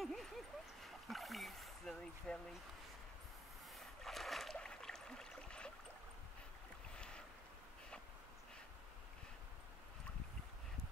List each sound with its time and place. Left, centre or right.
0.0 s dog: centre
0.8 s splash: centre
2.3 s speech: centre
3.7 s boat: centre
4.6 s a sound: centre
7.0 s boat: centre